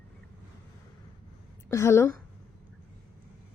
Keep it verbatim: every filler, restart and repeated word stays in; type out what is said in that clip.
Hello.